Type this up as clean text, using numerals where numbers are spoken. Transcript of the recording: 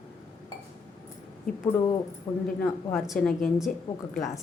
ఇప్పుడు వండిన వార్చిన గంజి ఒక గ్లాస్.